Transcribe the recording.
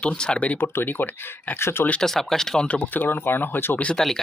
নতুন survey report তৈরি করে 140টা সাবকাস্টকে অন্তর্ভুক্তিকরণ করানো হয়েছে ওবিসি তালিকায়।